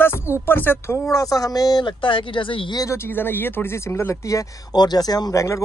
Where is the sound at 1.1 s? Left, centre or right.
Left.